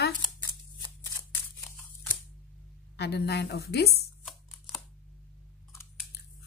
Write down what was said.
Ada Nine of Discs.